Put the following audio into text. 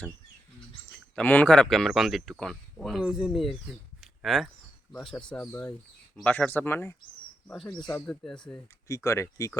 তা মন খারাপ কেমন কন একটু কন। ওই জন্যই আর কি। হ্যাঁ, বাসার চাপ ভাই। বাসার চাপ মানে? বাসায় তো চাপ দিতে আছে। কি করে কি করে?